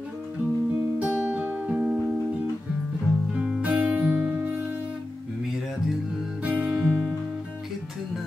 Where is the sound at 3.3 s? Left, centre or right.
Centre.